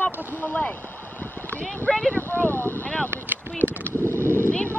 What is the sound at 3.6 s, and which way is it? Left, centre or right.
Speech, right.